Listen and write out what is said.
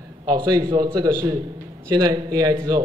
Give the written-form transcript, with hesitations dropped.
好，所以说这个是现在 AI 之后。